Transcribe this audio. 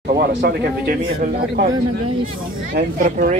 طوارئ سالكة في جميع الأوقات. Larga na, guys. And preparation.